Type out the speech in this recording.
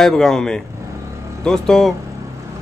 गांव में। दोस्तों।